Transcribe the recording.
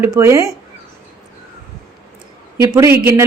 ఉండిపోయాయి. ఇప్పుడు ఈ గిన్నె.